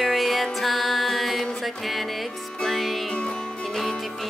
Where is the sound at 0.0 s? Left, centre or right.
Centre.